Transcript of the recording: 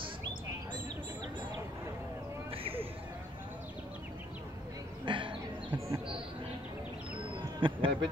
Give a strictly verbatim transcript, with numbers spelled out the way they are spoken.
Yeah, I bet.